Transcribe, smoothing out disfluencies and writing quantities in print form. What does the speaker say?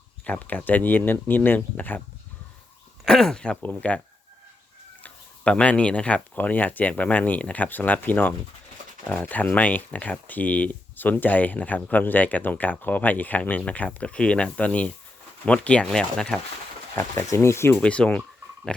ครับก็ใจเย็นนิดนึงนะครับ ครับผมก็ ประมาณนี้นะครับ ขออนุญาตแจ้งประมาณนี้นะครับสำหรับพี่น้อง ท่านใหม่นะครับที่สนใจนะครับความสนใจก็ต้องกราบขออภัยอีกครั้งหนึ่งนะครับ ก็คือนะตอนนี้ หมดเกลี้ยงแล้วนะครับครับแต่จะมีคิวไปส่งนะ